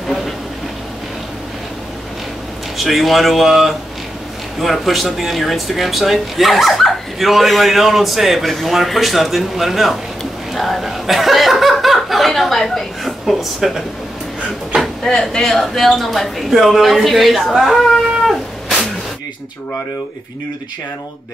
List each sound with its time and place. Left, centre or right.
2.8 s a man's voice: centre
13.2 s speech: centre
14.7 s speech: right
15.0 s speech: centre
15.5 s a man's voice: centre
18.2 s cat: centre